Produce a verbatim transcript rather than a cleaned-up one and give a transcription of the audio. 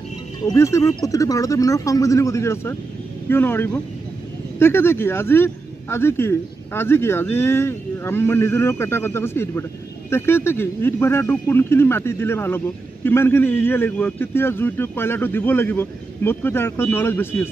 Obviously প্ৰতিটো ভাৰতীয় মানুহৰ সাংবিধানিক অধিকাৰ আছে, কিয় নোৱাৰিব? তেখেতে কি আজি আজি কি আজি কি আজি মই নিজৰ এটা কথা কৈছোঁ, ইট ভাটা তেখেতে কি ইট ভাটাটো কোনখিনি মাটি দিলে ভাল হ'ব, কিমানখিনি এৰিয়া লাগিব, কেতিয়া জুইটো কয়লাটো দিব লাগিব, মোতকৈ তাৰ নলেজ বেছি আছে।